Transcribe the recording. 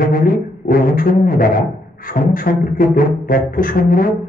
ও অনুসন্ধান দ্বারা সনদ সম্পর্কিত তথ্য সংগ্রহ।